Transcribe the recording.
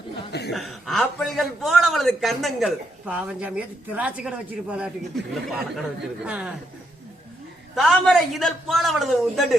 ஆப்பிள்கள் போல அவளது கன்னங்கள். பாவம் சாமி, அது திராட்சை கடை வச்சிருப்பாளாட்டுக்கு. இல்ல, பழக்கடை வச்சிருக்கு. தாமரை இதழ் போல அவளது உதடு.